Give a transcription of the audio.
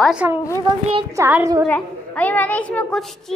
और समझिएगा कि ये चार्ज हो रहा है। अभी मैंने इसमें कुछ।